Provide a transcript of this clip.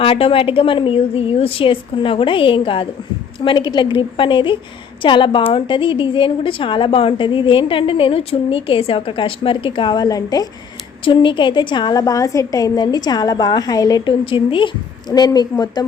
ఆటోమేటిక్గా మనం యూజ్ చేసుకున్నా కూడా ఏం కాదు. మనకి ఇట్లా గ్రిప్ అనేది చాలా బాగుంటుంది. ఈ డిజైన్ కూడా చాలా బాగుంటుంది. ఇదేంటంటే నేను చున్నీకి వేసా, ఒక కస్టమర్కి కావాలంటే చున్నీకి అయితే చాలా బాగా సెట్ అయిందండి, చాలా బాగా హైలైట్ ఉంచింది. నేను మీకు మొత్తం.